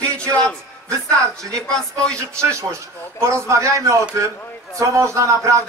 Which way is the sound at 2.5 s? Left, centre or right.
Right.